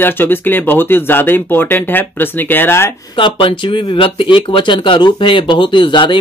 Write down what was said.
2024 के लिए बहुत ही ज्यादा इंपॉर्टेंट है। प्रश्न कह रहा है का पंचमी विभक्ति एक वचन का रूप है, ये बहुत ही ज्यादा।